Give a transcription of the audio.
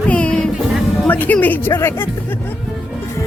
Eh. Maging majorette.